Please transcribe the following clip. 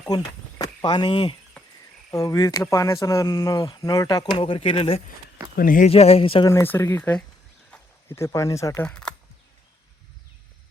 टाकून पाणी विहिरीतलं पाण्याचं नळ टाकून वगैरे केलेलं आहे. पण हे जे आहे हे सगळं नैसर्गिक आहे. इथे पाणी साठा.